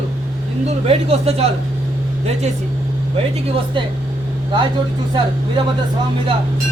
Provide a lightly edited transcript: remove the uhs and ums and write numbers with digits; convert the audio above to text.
హిందువులు బయటికి వస్తే చాలు, దయచేసి బయటికి వస్తే రాయచోటి చూశారు, వీరభద్ర స్వామి మీద.